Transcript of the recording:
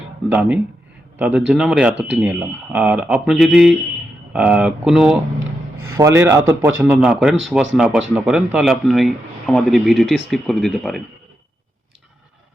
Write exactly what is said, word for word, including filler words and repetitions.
দামি, তাদের জন্য আমরা এই আতরটি নিয়ে এলাম। আর আপনি যদি কোনো ফলের আতর পছন্দ না করেন, সুবাস না পছন্দ করেন, তাহলে আপনি আমাদের এই ভিডিওটি স্কিপ করে দিতে পারেন।